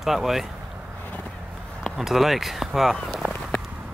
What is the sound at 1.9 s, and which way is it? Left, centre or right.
Speech, centre.